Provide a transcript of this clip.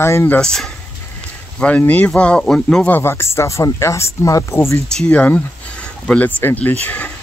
Dass Valneva und Novavax davon erstmal profitieren, aber letztendlich